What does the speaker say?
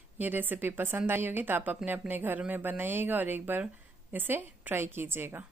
ये रेसिपी पसंद आई होगी तो आप अपने अपने घर में बनाइएगा और एक बार इसे ट्राई कीजिएगा।